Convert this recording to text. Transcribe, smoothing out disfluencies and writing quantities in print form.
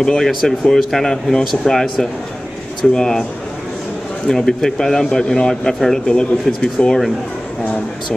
But like I said before, it was kind of, you know, surprised to be picked by them. But, you know, I've heard of the local kids before, and so.